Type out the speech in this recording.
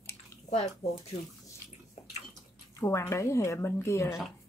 Qua bộ trưởng. Vua hoàng đế thì ở bên kia rồi.